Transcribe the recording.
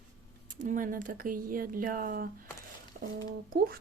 У мене такий є для кухні.